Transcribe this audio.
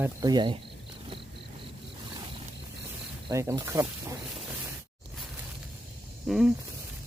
ตัวใหญ่ ไปกันครับ